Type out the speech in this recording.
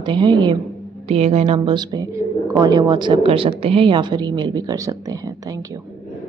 हैं, ये दिए गए नंबर्स पे कॉल या व्हाट्सएप कर सकते हैं या फिर ईमेल भी कर सकते हैं। Thank you.